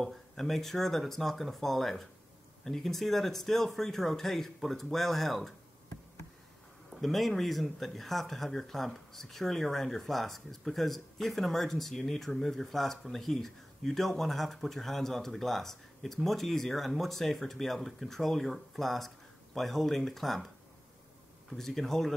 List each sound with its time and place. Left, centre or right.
0.0 s speech: centre
6.9 s speech: centre
21.5 s speech: centre